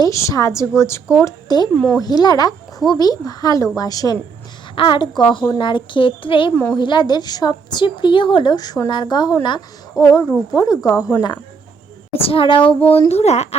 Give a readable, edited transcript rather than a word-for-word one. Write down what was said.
সাজগোজ করতে মহিলারা খুবই ভালোবাসেন। আর গহনার ক্ষেত্রে মহিলাদের সবচেয়ে প্রিয় হলো সোনার গহনা ও রূপোর গহনা। এছাড়াও বন্ধুরা,